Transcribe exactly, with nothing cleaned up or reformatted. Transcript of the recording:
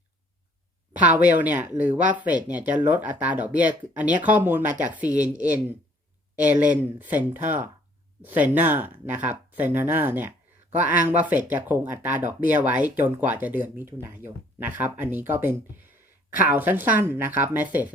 พาเวลเนี่ย หรือว่าเฟดเนี่ยจะลดอัตราดอกเบี้ย อันนี้ข้อมูลมาจาก ซี เอ็น เอ็น เอเลนเซนเตอร์ เซนเนอร์นะครับเซนเนอร์เนี่ย ก็อ้างว่าเฟดจะคงอัตราดอกเบี้ยไว้จนกว่าจะเดือนมิถุนายนนะครับ อันนี้ก็เป็น ข่าวสั้นๆนะครับ message.